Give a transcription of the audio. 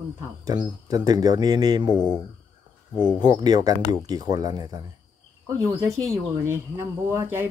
คนเฒ่า จนถึงเดี๋ยวนี้นี่หมู่พวกเดียวกันอยู่กี่คนแล้วเนี่ยตอนนี้ ก็อยู่ซะที่อยู่นี่น้ำบัวใจ